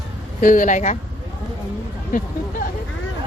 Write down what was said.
คืออะไรคะ